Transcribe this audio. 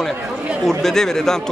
Urbe Tevere tanto.